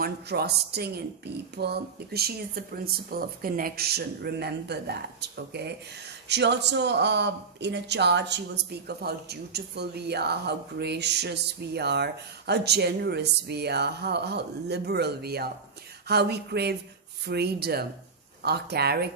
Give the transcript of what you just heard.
On trusting in people, because she is the principle of connection. Remember that, okay? She also, in a chart, she will speak of how dutiful we are, how gracious we are, how generous we are, how liberal we are, how we crave freedom, our character.